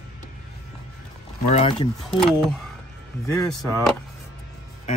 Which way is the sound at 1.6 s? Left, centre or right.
Centre.